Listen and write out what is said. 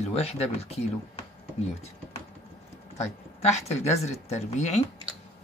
الوحدة بالكيلو نيوتن. طيب تحت الجذر التربيعي.